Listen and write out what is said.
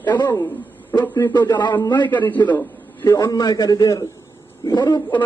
এবং প্রকৃত যারা অন্যায়কারী ছিল সেই অন্যায়কারীদের স্বরূপ।